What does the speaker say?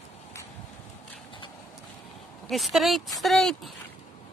Okay, straight, straight.